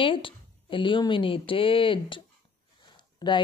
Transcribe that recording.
Illuminated.